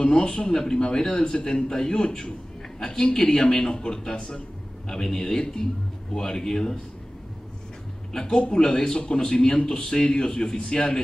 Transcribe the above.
Donoso en la primavera del 78. ¿A quién quería menos Cortázar? ¿A Benedetti o a Arguedas? La cópula de esos conocimientos serios y oficiales.